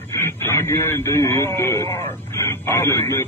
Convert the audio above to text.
I guarantee you he'll do it. I just